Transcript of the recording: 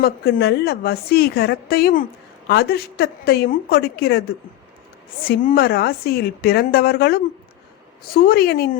நமக்கு நல்ல வசீகரத்தையும் அதிர்ஷ்டத்தையும் கொடுக்கிறது. சிம்ம ராசியில் பிறந்தவர்களும் சூரியனின்